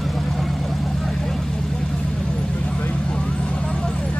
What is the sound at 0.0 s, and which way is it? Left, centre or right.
Vehicle, centre.